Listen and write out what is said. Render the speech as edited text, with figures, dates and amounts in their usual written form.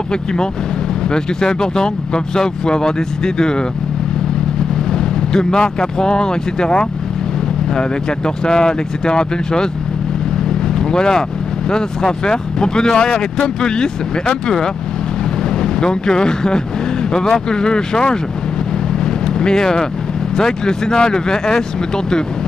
Équipement, parce que c'est important, comme ça vous pouvez avoir des idées de marques à prendre, etc. Avec la dorsale, etc. Plein de choses. Donc voilà, ça sera à faire. Mon pneu arrière est un peu lisse, mais un peu, hein. Donc va falloir que je change. Mais c'est vrai que le Sena, le 20S me tente.